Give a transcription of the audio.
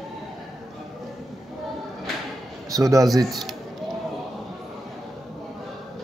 So that's it.